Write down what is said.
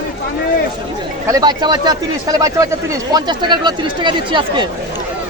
খালি বাচ্চা বাচ্চা 30, খালি বাচ্চা বাচ্চা 30, 50 টাকার গুলো 30 টাকা দিচ্ছি আজকে।